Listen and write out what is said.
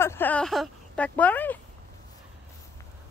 Blackberry.